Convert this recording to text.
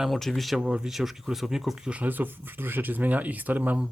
Oczywiście, bo widzicie już kilku rysowników, kilku scenarzystów, dużo się rzeczy zmienia i historie mają.